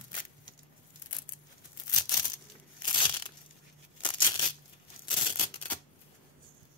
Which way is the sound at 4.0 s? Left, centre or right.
Centre.